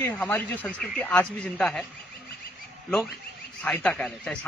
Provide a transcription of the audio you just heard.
हमारी जो संस्कृति आज भी जिंदा है, लोग सहायता कर रहे हैं, चाहे।